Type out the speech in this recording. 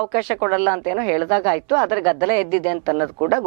ಅವಕಾಶ ಕೊಡಲ್ಲ ಅಂತ ಏನೋ ಹೇಳಿದಾಗಾಯ್ತು. ಆದ್ರೆ ಗದ್ದಲ ಎದ್ದಿದೆ ಅಂತ ಅನ್ನೋದು ಕೂಡ.